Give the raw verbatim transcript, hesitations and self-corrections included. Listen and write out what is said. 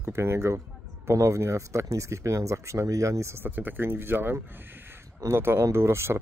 Kupienie go ponownie w tak niskich pieniądzach, przynajmniej ja nic ostatnio takiego nie widziałem. No to on był rozszarpany.